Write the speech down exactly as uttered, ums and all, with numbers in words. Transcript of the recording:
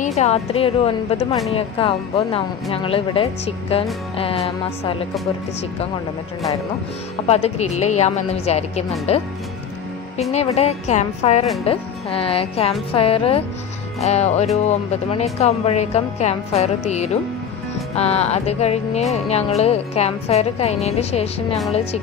ഈ രാത്രി ഒരു ഒൻപത് മണിയൊക്കെ ആകുമ്പോൾ ഞങ്ങളിവിടെ ചിക്കൻ മസാലയൊക്കെ പുരട്ടി ചിക്കൻ കൊണ്ടുവന്നിട്ടുണ്ടായിരുന്നു. അപ്പോൾ അത് ഗ്രില്ല് ചെയ്യാമെന്ന് വിചാരിക്കുന്നുണ്ട്. പിന്നെ ഇവിടെ ക്യാമ്പ് ഫയർ ഉണ്ട്. ക്യാമ്പ് ഫയർ ഒരു ഒമ്പത് മണിയൊക്കെ ആകുമ്പോഴേക്കും ക്യാമ്പ് ഫയർ തീരും. അത് കഴിഞ്ഞ് ഞങ്ങൾ ക്യാമ്പ് ഫയർ കഴിഞ്ഞതിന് ശേഷം ഞങ്ങൾ.